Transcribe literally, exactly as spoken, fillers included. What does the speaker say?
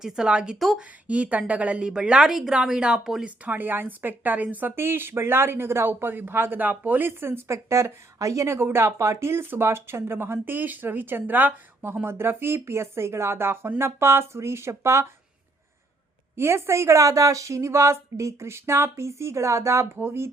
ರಚಿಸಲಾಗಿತ್ತು. ಈ ತಂಡಗಳಲ್ಲಿ ಬಳ್ಳಾರಿ ಗ್ರಾಮೀಣ ಪೊಲೀಸ್ ಠಾಣೆಯ ಇನ್ಸ್ಪೆಕ್ಟರ್ ಎನ್ ಸತೀಶ್, ಬಳ್ಳಾರಿ ನಗರ ಉಪವಿಭಾಗದ police inspector Ayyanagouda Patil, Subhash Chandra Mahantesh, Ravichandra, Mohammed Rafi, ಪಿಎಸ್ಐಗಳಾದ Honnappa, Sureshappa, ಎಎಸ್ಐಗಳಾದ Srinivas, D Krishna, ಪಿಸಿಗಳಾದ Bhovi.